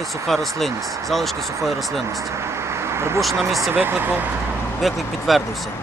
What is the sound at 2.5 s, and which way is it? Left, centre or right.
Vehicle, right.